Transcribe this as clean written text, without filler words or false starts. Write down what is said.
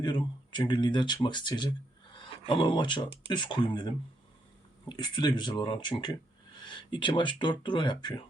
Diyorum. Çünkü lider çıkmak isteyecek. Ama bu maça üst koyayım dedim. Üstü de güzel oran çünkü. İki maç 4 lira yapıyor.